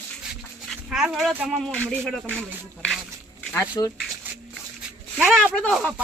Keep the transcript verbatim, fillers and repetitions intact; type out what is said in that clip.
હાર હળો, તમામ હું હમણી હળો તમને લઈ જઉં ફરવા. હાથ છોડ. ના ના, આપણે તો.